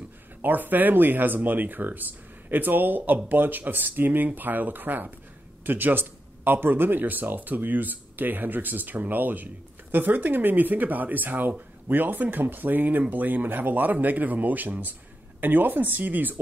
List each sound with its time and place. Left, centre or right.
0.4 s speech: right